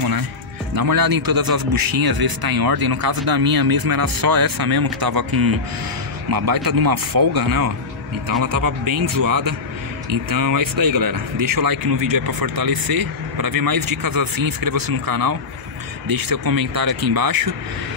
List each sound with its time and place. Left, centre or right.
0.7 s speech: right
6.3 s speech: right